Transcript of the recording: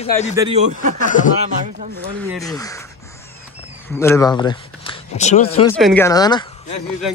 शायद इधर ही हो। अरे बाप रे, शूज पहन के आना था ना।